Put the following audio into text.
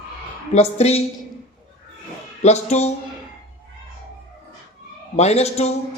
Plus 3, plus 2, minus 2.